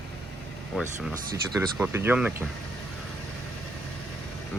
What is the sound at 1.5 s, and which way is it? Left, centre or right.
Speech, centre.